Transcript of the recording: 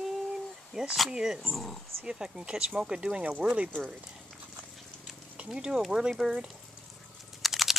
Yes, she is. See if I can catch Mocha doing a whirlybird. Can you do a whirlybird?